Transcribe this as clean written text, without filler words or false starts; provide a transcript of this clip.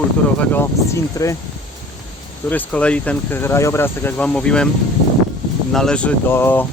Kulturowego Sintry, który z kolei ten krajobraz, tak jak Wam mówiłem, należy do